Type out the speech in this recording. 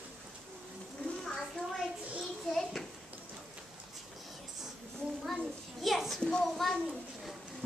I can't wait to eat it. Yes, more money. Yes, more money.